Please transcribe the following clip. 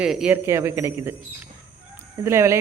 இயற்கையாகவே கிடைக்குது. இதில் விளைய.